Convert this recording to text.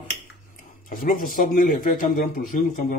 هسيب لكم في ال thumbnail هي فيها كام جرام بروتين وكام جرام.